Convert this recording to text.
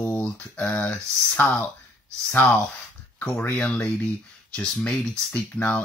South Korean lady just made it stick now.